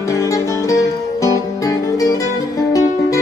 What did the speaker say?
(no speech)